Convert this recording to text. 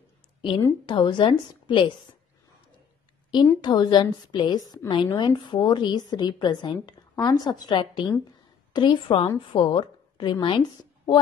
In thousands place. In thousands place, minuend 4 is represent. On subtracting 3 from 4 remains 1.